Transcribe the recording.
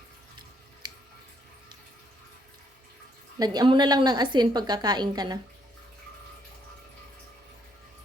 Lagyan mo na lang ng asin pagkakain ka na.